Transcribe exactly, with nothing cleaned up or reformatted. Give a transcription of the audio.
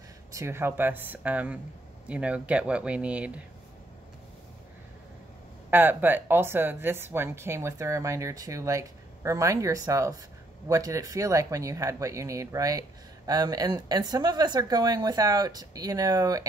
to help us, um, you know, get what we need. Uh, but also this one came with the reminder to like remind yourself, what did it feel like when you had what you need, right? Um, and, and some of us are going without, you know,